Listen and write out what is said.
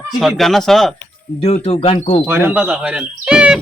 Short gana sir. Do to gan ko. Hoiren baja, hoiren.